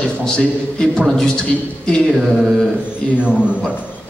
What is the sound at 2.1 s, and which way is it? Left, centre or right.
Mantra, centre.